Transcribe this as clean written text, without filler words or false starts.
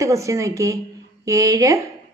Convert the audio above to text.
Question നോക്കിയേ. 7.